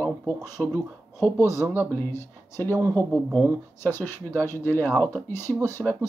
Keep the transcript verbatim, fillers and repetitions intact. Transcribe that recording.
Um pouco sobre o robozão da Blaze, se ele é um robô bom, se a assertividade dele é alta e se você vai conseguir.